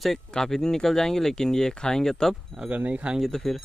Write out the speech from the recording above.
से काफ़ी दिन निकल जाएंगे, लेकिन ये खाएंगे तब, अगर नहीं खाएंगे तो फिर।